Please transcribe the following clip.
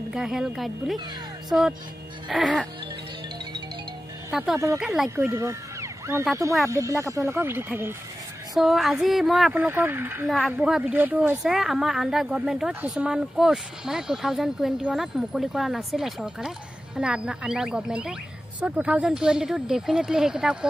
Health guide বুলি। চ' তাতো আপোনালোকে লাইক কৰি দিব, কাৰণ তাতো মই আপডেটবিলাক আপোনালোকক দি থাকিম। চ' আজি মই আপোনালোকক আগবঢ়োৱা ভিডিঅ'টো হৈছে আমাৰ আণ্ডাৰ গভমেণ্টত কিছুমান ক'ৰ্চ মানে 2021ত মুকলি কৰা নাছিলে চৰকাৰে, মানে আণ্ডাৰ গভমেণ্টে। চ' 2022ত ডেফিনেটলি সেইকেইটা।